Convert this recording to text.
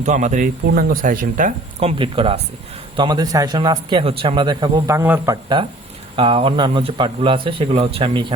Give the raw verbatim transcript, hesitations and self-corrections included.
আমাদের এই পূর্ণাঙ্গ সাজেশনটা কমপ্লিট করা আছে। তো আমাদের সাজেশন আজকে হচ্ছে আমরা দেখাবো বাংলার পার্টটা, অন্যান্য যে পার্টগুলো আছে সেগুলো হচ্ছে আমি এখানে।